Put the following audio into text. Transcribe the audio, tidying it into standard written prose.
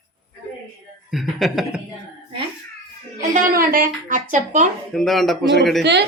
എന്താണ് വേണ്ടേ? അച്ചപ്പം. എന്താ വേണ്ട അപ്പൂസിന് കടി? മുറുക്ക്.